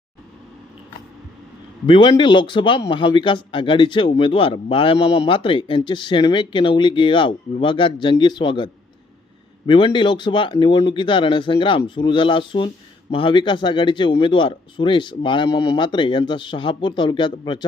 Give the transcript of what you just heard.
भिवंडी लोकसभा महाविकास आघाडीचे उमेदवार बाळ्यामामा म्हात्रे यांचे शेणवे केनवली गेगाव विभागात जंगी स्वागत. भिवंडी लोकसभा निवडणुकीचा रणसंग्राम सुरू झाला असून महाविकास आघाडीचे उमेदवार सुरेश बाळ्यामामा म्हात्रे यांचा शहापूर तालुक्यात प्रचार.